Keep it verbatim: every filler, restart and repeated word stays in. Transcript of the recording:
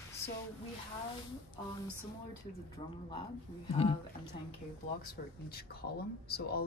So we have, um, similar to the drum lab, we have M ten K blocks for each column. So all